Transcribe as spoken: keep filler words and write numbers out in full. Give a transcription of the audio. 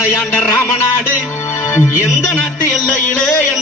ஆண்ட ராமநாடு எந்த நாட்டு எல்லையிலே.